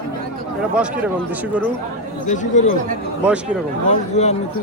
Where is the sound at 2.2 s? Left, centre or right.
Centre.